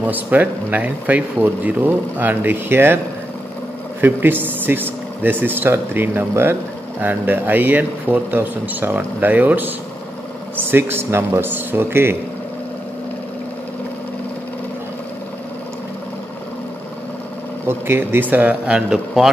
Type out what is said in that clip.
MOSFET 9540, and here 56 resistor 3 number and IN4007 diodes 6 numbers. Okay, these are and part.